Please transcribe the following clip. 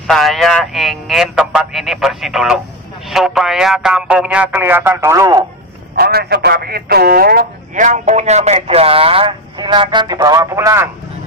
Saya ingin tempat ini bersih dulu, supaya kampungnya kelihatan dulu. Oleh sebab itu, yang punya meja silakan dibawa pulang.